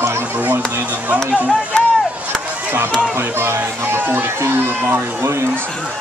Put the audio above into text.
By number 1, Landon Loddigan. Stopped on the play by number 42, Amari Williams.